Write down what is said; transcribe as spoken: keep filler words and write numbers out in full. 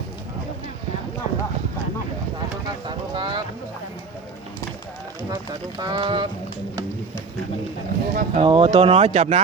โอ้ตัวน้อยจับน้ำ.